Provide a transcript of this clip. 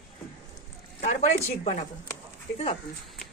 তারপরে ঝিক বানাবো, দেখতে থাকুন।